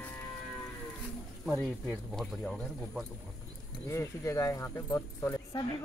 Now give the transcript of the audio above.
अरे पेड़ तो बहुत बढ़िया हो गया, गोबर तो बहुत बढ़िया। ये ऐसी जगह है यहाँ पे बहुत। सभी।